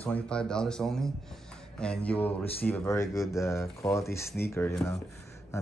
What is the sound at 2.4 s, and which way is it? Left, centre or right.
Speech, left.